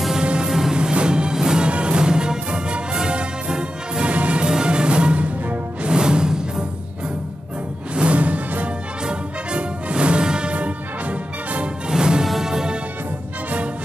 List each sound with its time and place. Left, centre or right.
0.2 s music: right
0.5 s music: centre
0.7 s music: right
1.7 s music: right
4.1 s music: right
4.5 s music: right
7.9 s music: right
11.9 s music: centre